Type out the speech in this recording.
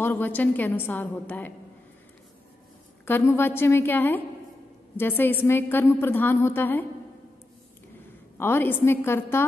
और वचन के अनुसार होता है। कर्मवाच्य में क्या है, जैसे इसमें कर्म प्रधान होता है और इसमें कर्ता